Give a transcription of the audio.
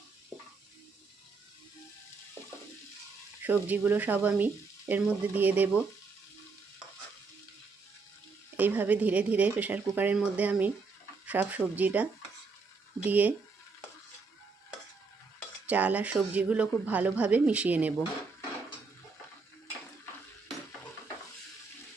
সবজিগুলো সব আমি এর মধ্যে দিয়ে দেব। এইভাবে ধীরে ধীরে প্রেশার কুকারের মধ্যে আমি সব সবজিটা দিয়ে চাল আর সবজিগুলো খুব ভালোভাবে মিশিয়ে নেব।